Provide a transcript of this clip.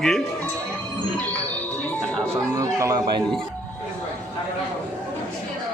কি? আশানুরূপ কালার পাইনি।